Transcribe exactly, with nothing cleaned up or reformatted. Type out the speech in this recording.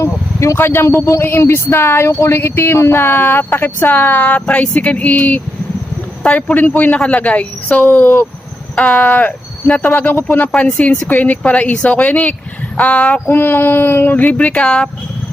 Yung kanyang bubong iimbis na yung kulay itim na takip sa tricycle i tarpaulin po yung nakalagay. So, ah, natawagan ko po ng pansin si Kuya Nick Paraiso. Kuya Nick, ah, kung libre ka,